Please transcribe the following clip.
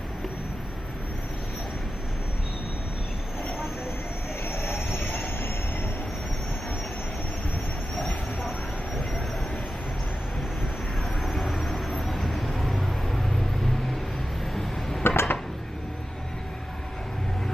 (no speech)